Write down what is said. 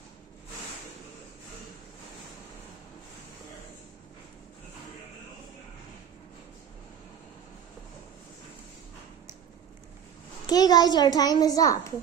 Okay guys, your time is up.